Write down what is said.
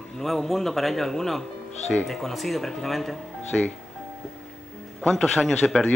Nuevo mundo para ellos algunos, Sí. Desconocido prácticamente. Sí. ¿Cuántos años se perdió?